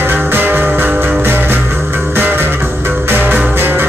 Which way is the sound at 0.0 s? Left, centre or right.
Right.